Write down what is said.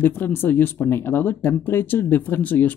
டிஃப்ரென்ஸை use பண்ணி, அதாவது temperature டிஃப்ரென்ஸை use.